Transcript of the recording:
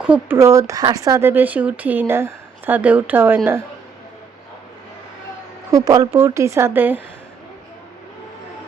খুব রোদ, আর ছাদে বেশি উঠি না, ছাদে উঠা হয় না, খুব অল্প উঠি ছাদে।